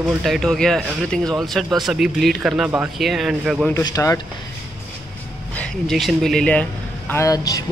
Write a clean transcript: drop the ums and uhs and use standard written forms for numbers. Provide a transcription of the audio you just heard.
Bolt tight हो गया, everything is all set. बस अभी ब्लीड करना बाकी है and we are going to start. Injection भी ले लिया है आज।